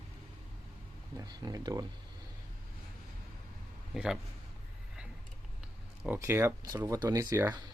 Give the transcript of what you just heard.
เนี่ยไม่โดน นี่ครับ โอเคครับ สรุปว่าตัวนี้เสีย